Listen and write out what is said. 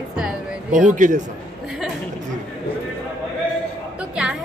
Style में। बहू के जैसा। तो क्या है।